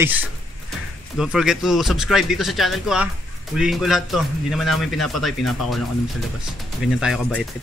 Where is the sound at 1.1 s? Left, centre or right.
Centre.